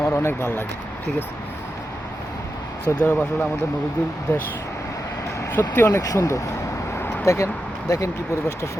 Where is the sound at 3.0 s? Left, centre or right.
Left.